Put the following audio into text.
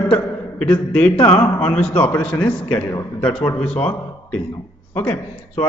It is data on which the operation is carried out. That's what we saw till now. Okay, so